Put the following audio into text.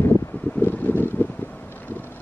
(no speech)